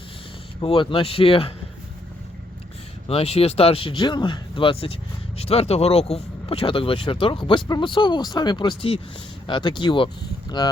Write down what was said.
Вот, наші старші джинми 24-го року, початок 24-го року, без примусового, самі прості, такі о.